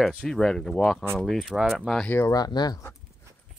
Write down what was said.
She's ready to walk on a leash right at my heel right now.